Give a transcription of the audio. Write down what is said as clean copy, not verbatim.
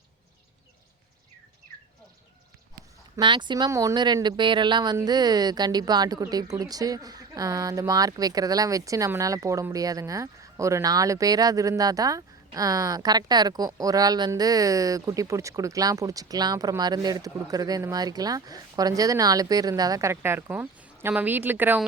Maximum 1-2 பேரெல்லாம் வந்து கண்டிப்பாக ஆட்டுக்குட்டி பிடிச்சி அந்த மார்க் வைக்கிறதெல்லாம் வச்சு நம்மளால் போட முடியாதுங்க. ஒரு 4 பேராவது இருந்தால் தான் கரெக்டாக இருக்கும். ஒரு ஆள் வந்து குட்டி பிடிச்சி கொடுக்கலாம், பிடிச்சிக்கலாம், அப்புறம் மருந்து எடுத்து கொடுக்குறது, இந்த மாதிரிக்கெலாம் குறைஞ்சது 4 பேர் இருந்தால் தான் கரெக்டாக இருக்கும். நம்ம வீட்டில் இருக்கிறவங்க.